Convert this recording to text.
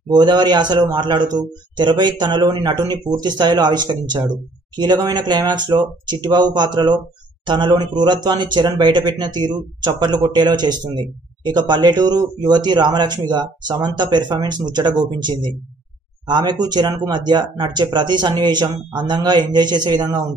గోదావరి యాసలో మాట్లాడుతూ తెరపై తనలోని నటుణ్ణి పూర్తి స్థాయిలో ఆవిష్కరించాడు. కీలకమైన క్లైమాక్స్లో చిట్టిబాబు పాత్రలో తనలోని క్రూరత్వాన్ని చరణ్ బయటపెట్టిన తీరు చప్పట్లు కొట్టేలా చేస్తుంది. ఇక పల్లెటూరు యువతి రామలక్ష్మిగా సమంత పెర్ఫార్మెన్స్ ముచ్చట గోపించింది. ఆమెకు చరణ్కు మధ్య నడిచే ప్రతి సన్నివేశం అందంగా ఎంజాయ్ చేసే విధంగా ఉంటుంది.